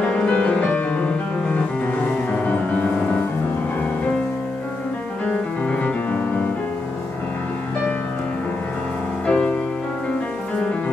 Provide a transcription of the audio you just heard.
(no speech)